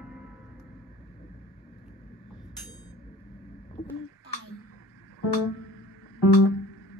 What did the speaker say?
Hintay.